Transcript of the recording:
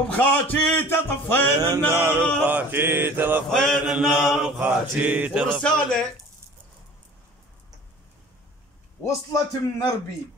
بخاجيته طفينا النار، بخاجيته طفينا النار، بخاجيته. ورسالة وصلت من اربيل.